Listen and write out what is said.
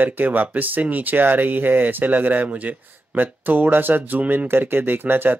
करके वापस से नीचे आ रही है, ऐसे लग रहा है मुझे। मैं थोड़ा सा जूम इन करके देखना चाहता।